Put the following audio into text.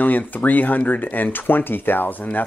320,000.